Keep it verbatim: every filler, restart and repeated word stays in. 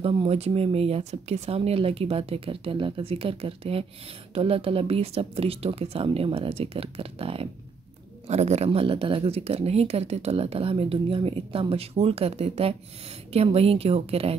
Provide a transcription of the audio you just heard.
हम मजमे में या सबके सामने अल्लाह की बातें करते हैं, अल्लाह का ज़िक्र करते हैं, तो अल्लाह ताला भी सब फरिश्तों के सामने हमारा ज़िक्र करता है। और अगर हम अल्लाह ताला का ज़िक्र नहीं करते तो अल्लाह ताला हमें दुनिया में इतना मशगूल कर देता है कि हम वहीं के होकर रह।